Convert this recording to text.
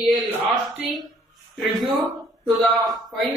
A lasting tribute to the